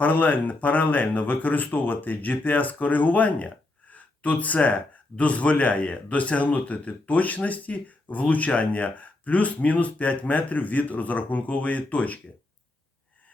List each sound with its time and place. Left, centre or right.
0.0 s speech: left